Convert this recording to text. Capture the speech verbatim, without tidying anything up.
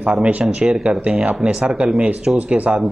Information share करते हैं, अपने सर्कल में इस चूज़ के साथ।